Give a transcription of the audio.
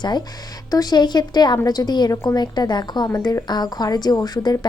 যায়। তো সেই ক্ষেত্রে আমরা যদি এরকম একটা দেখো আমাদের ঘরে যে ওষুধের